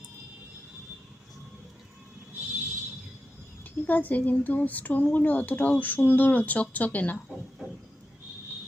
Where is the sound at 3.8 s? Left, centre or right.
Left.